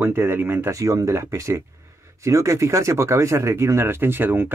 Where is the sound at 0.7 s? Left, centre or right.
Right.